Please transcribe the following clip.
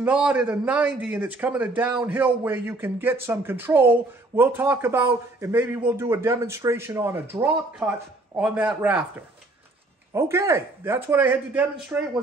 Not at a 90 and it's coming a downhill where you can get some control. We'll talk about, and maybe we'll do a demonstration on a drop cut on that rafter. Okay, that's what I had to demonstrate.